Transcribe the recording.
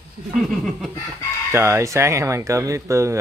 Trời ơi, sáng em ăn cơm với tương.